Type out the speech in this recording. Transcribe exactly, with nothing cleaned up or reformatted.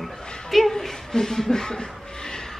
Ding.